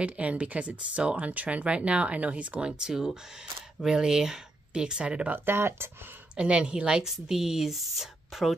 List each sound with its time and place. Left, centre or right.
0.0 s speech: right
2.8 s a woman's voice: centre
5.3 s speech: right
6.3 s a woman's voice: right; by 8.5 s centre